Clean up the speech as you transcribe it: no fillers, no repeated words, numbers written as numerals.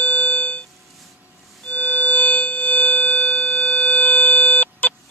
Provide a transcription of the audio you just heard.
(no speech)